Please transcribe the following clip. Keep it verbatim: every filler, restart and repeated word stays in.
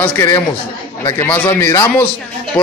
Más queremos, la que más admiramos.